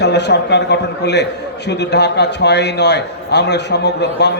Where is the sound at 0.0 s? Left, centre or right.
Left.